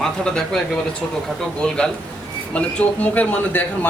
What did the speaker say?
মাথাটা দেখো একেবারে ছোটখাটো গোলগাল, মানে চোখ মুখের মানে দেখার।